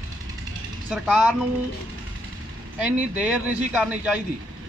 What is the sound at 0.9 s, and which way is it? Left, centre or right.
Speech, centre.